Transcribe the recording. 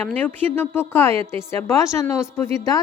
Необхідно покаятися, бажано сповідати.